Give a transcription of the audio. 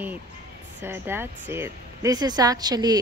So that's it. This is actually